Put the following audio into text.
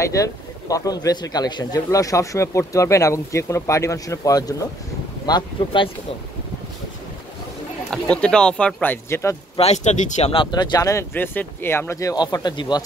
সাইজের কটন ড্রেসের কালেকশন, যেগুলো সবসময় পরতে পারবেন এবং যে কোনো পার্টি ফাংশনে পরার জন্য। মাত্র প্রাইস কত? আর প্রত্যেকটা অফার প্রাইস, যেটা প্রাইসটা দিচ্ছি আমরা, আপনারা জানেন ড্রেসের আমরা যে অফারটা দিব।